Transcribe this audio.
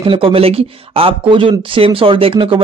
देखने को मिलेगी। आपको जो सेम शॉट देखने को।